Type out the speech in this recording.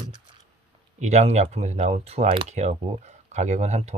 일양약품에서 나온 투아이케어고 가격은 한 통.